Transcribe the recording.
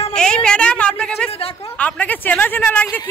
এই ম্যাডাম আপনাকে চেনা চেনা লাগছে।